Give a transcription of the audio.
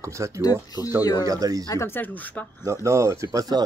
Comme ça, tu vois, comme ça, on les regarde dans les yeux. Ah, comme ça, je louche pas. Non, non, c'est pas ça.